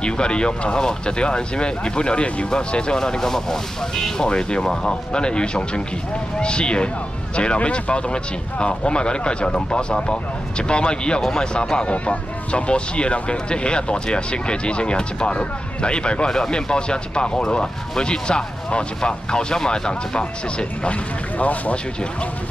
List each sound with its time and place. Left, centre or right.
0.0 s speech: left; by 4.1 s centre
4.2 s speech: left
11.1 s speech: centre
11.7 s speech: left
20.9 s speech: left